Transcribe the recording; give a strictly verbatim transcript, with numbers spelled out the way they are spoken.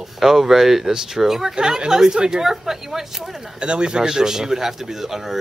Oh, right, that's true. You were kind of close to figured, a dwarf, but you weren't short enough. And then we figured that she enough. would have to be the honorary.